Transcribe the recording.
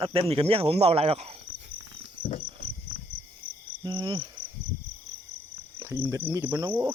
เต็มนี่ก็เมียครับผมเบาหลายดอก ถ้ายิงเบ็ดมีแต่บนน้องโอ้